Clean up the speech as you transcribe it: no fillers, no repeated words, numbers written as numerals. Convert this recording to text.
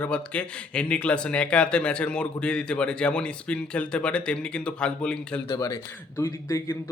হায়দ্রাবাদকে Henrique Klaasen একা হাতে ম্যাচের মোড় ঘুরিয়ে দিতে পারে। যেমন স্পিন খেলতে পারে তেমনি কিন্তু ফাস্ট বোলিং খেলতে পারে, দুই দিক দিয়ে কিন্তু।